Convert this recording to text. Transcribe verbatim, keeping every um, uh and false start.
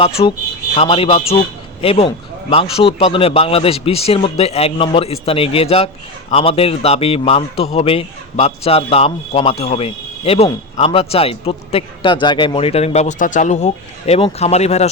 বাঁচুক, খামারি বাঁচুক এবং মাংস উৎপাদনে বাংলাদেশ বিশ্বের মধ্যে এক নম্বর স্থানে এগিয়ে যাক। আমাদের দাবি মানতে হবে, বাচ্চার দাম কমাতে হবে এবং আমরা চাই প্রত্যেকটা জায়গায় মনিটরিং ব্যবস্থা চালু হোক এবং খামারি ভাইরা।